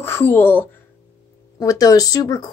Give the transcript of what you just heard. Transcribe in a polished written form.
Cool with those super